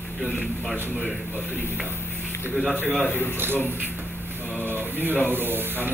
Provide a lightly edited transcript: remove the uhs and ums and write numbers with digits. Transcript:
이런 말씀을 드립니다. 그 자체가 지금 조금 민주당으로 가는.